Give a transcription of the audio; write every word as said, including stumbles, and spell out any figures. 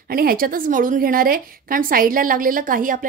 आणि ह्याच्यातच मळून घेणार आहे, कारण साईडला लागलेलं काही आपल्याला.